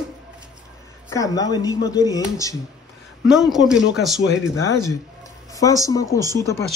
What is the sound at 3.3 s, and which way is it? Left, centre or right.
Speech, centre.